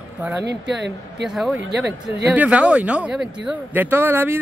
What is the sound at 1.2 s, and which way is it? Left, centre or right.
Speech, centre.